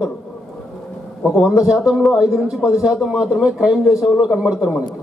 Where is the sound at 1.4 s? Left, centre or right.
Centre.